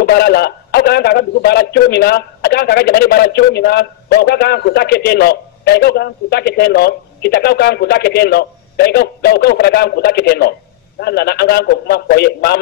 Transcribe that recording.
Baara la, aw ka kan k'a ka dugu baara cogo min na, a ka kan k'a ka jamana baara cogo min na, Bamakɔkaw ka kan k'u ta kɛ ten nɔ, Kayikaw ka kan k'u ta kɛ ten nɔ, Kitakaw ka kan k'u ta kɛ ten nɔ, Gawukaw fana ka kan k'u ta kɛ ten nɔ. N'a nana, an kan k'o kuma fɔ ye maa.